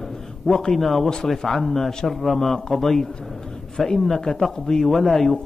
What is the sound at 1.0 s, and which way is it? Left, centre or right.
Speech, left.